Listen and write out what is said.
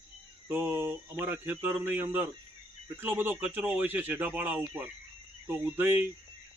તો અમારા ખેતરની અંદર એટલો બધો કચરો હોય છે શેઢાપાળા ઉપર, તો ઉદય.